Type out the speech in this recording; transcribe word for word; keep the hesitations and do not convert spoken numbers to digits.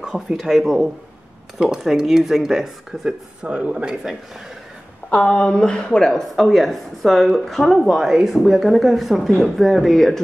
Coffee table sort of thing using this because it's so amazing. Um, what else? Oh yes, so colour-wise, we are gonna go for something very